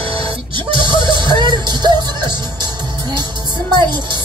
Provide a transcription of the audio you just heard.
自分の体を変えられる擬態をするらしい。つまり。